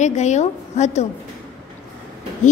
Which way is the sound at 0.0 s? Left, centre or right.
Left.